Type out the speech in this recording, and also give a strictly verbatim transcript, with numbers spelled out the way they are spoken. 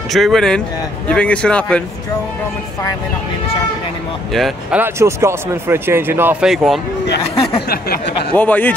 Drew winning. Yeah. You think it's gonna happen? Roman finally not being the champion anymore. Yeah. An actual Scotsman for a change and not a fake one. Yeah. What about you,